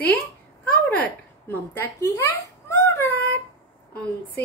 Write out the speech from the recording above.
औरत, ममता की है मूरत। अंग से।